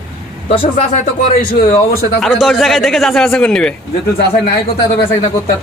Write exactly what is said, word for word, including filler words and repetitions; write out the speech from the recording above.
দর্শক যাচাই তো করে অবশ্যই। আরো দশ জায়গায় দেখে যাচাই বাছাই করে নিবে। যেহেতু যাচাই নাই করতে এত বেচা কিনা করতে।